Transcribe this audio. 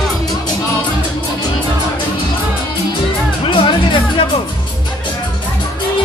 Bunu hani bir resim yapalım.